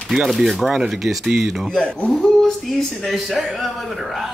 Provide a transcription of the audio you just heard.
You got to be a grinder to get Steez though. You got, ooh, Steve in that shirt, motherfucker with the ride.